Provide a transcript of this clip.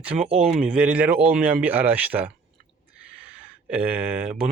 Olmuyor, verileri olmayan bir araçta bunu